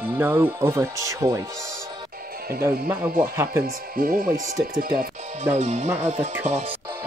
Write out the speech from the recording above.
No other choice. And no matter what happens, we'll always stick together, no matter the cost.